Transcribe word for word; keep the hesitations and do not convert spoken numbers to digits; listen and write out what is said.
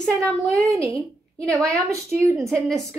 Saying I'm learning. You know, I am a student in this school.